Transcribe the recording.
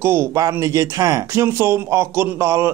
បាននិយាយថា ខ្ញុំសូមអរគុណដល់